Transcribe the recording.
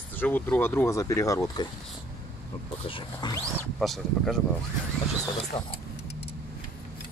Живут друг от друга за перегородкой. Вот покажи. Пошире покажи, пожалуйста. А сейчас я достану.